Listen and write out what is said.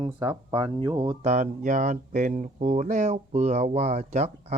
สัพพัญญุตญาณเป๋นครูแล้ว เปื้อว่าจักอ